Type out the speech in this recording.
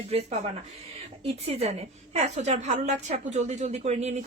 Dress পাবা না ঈদ সিজনে। হ্যাঁ, সো যার ভালো লাগছে আপু জলদি জলদি করে নিয়ে নিতে।